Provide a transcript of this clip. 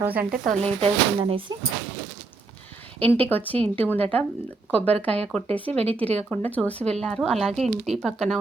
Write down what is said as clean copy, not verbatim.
రోజు అంటే లేట్ అవుతుందనేసి ఇంటికి వచ్చి ఇంటి ముందట కొబ్బరికాయ కొట్టేసి వెని తిరగకుండా చూసి వెళ్ళారు. అలాగే ఇంటి పక్కన.